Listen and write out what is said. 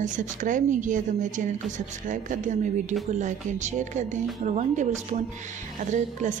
Subscribe नहीं किया तो मेरे चैनल को सब्सक्राइब कर दें और मेरे वीडियो को like and share कर दें। और 1 टेबलस्पून अदरक लहसुन।